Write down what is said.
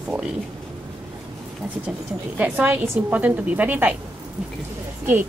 Fold. Kasih cantik-cantik. That's why it's important to be very tight. Okay.